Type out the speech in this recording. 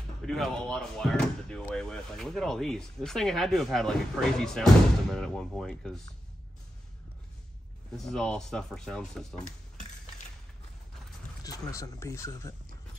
We do have a lot of wires to do away with. Like, look at all these. This thing had to have had like a crazy sound system in it at one point, because this is all stuff for sound system. Just missing a piece of it.